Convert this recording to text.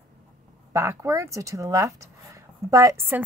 backwards or to the left. But since